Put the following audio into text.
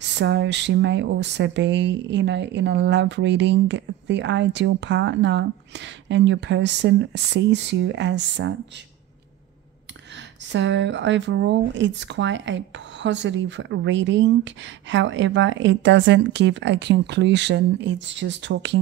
So she may also be, in a love reading, the ideal partner, and your person sees you as such. So overall, it's quite a positive reading. However, it doesn't give a conclusion. It's just talking